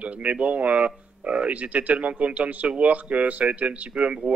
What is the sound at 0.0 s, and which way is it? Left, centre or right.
Speech, right.